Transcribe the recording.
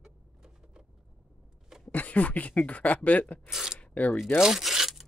If we can grab it. There we go.